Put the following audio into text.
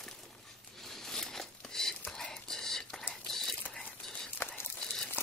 Chiclete, chiclete, chiclete, chiclete, chiclete.